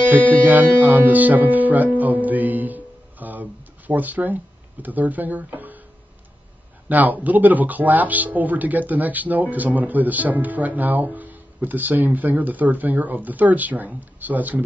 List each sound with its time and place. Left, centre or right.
0.5 s speech: right
6.9 s speech: right